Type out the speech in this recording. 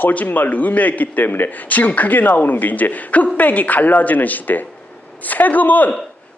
거짓말로 음해했기 때문에 지금 그게 나오는 게 이제 흑백이 갈라지는 시대. 세금은.